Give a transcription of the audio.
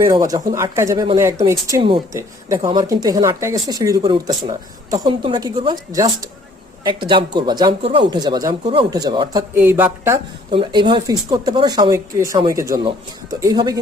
বের হবা যখন আটকায় যাবে, মানে একদম এক্সট্রিম মুহূর্তে। দেখো আমার কিন্তু এখানে আটকায় গেছে, সিঁড়ির উপরে উঠতেছে না, তখন তোমরা কি করবা, জাস্ট একটা জাম্প করবা, জাম্প করবা, উঠে যাবা, জাম্প করবা, উঠে যাবা। অর্থাৎ এই বাগটা তোমরা এইভাবে ফিক্স করতে পারো সাময়িকের জন্য। তো এইভাবে।